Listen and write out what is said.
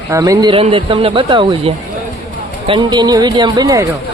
આ મંદિર અંદર તમને બતાવવું છે. કન્ટિન્યુ વિડીયો બનાવી રહ્યો.